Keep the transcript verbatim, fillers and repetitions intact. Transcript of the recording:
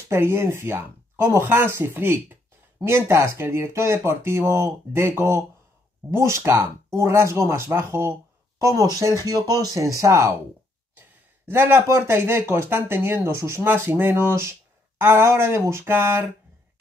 Experiencia, como Hansi Flick, mientras que el director deportivo Deco busca un rasgo más bajo como Sergio Conceição. Laporta y Deco están teniendo sus más y menos a la hora de buscar.